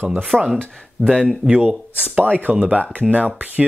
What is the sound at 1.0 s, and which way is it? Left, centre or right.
Speech, right.